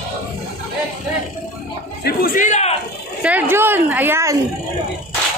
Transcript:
Si Busila! Sir Jun, ayan.